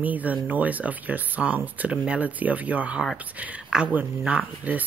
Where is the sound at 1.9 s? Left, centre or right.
Centre.